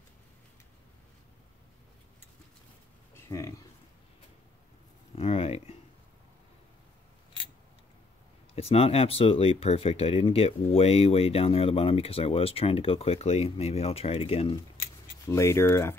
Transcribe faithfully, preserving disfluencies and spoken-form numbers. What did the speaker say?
Okay. All right. It's not absolutely perfect. I didn't get way, way down there at the bottom because I was trying to go quickly. Maybe I'll try it again later after.